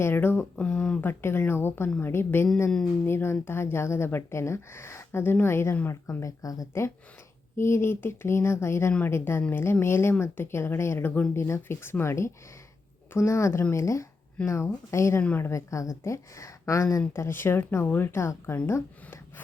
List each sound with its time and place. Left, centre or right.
0.0 s a woman's voice: left
0.5 s speech: centre
1.0 s a woman's voice: left
2.6 s speech: centre
3.1 s a woman's voice: left
7.5 s a woman's voice: left
17.2 s a woman's voice: left